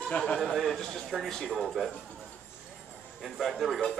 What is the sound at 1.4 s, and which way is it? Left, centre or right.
Speech, centre.